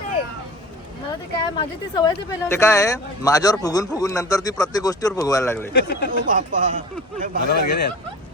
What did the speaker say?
मला ते काय माझी ते सवयच आहे पहिला. ते काय आहे, माझ्यावर फुगून फुगून नंतर ती प्रत्येक गोष्टीवर फुगवायला लागले. बरोबर घे रे.